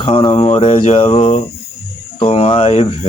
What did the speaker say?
কখনো মরে যাব তোমায়।